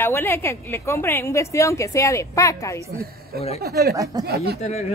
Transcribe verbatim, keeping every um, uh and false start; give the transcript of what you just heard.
La abuela es que le compren un vestido aunque sea de paca, dice. Por ahí, ahí está la